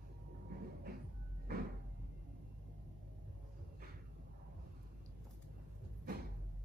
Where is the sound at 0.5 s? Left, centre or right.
Right.